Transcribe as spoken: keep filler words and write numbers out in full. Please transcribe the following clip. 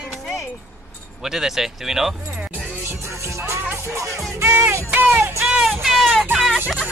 What did they say? Do we know?